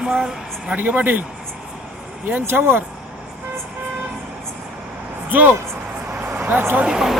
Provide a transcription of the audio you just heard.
कुमार घाडगे पाटील यांच्यावर जो राष्ट्रवादी काँग्रेस.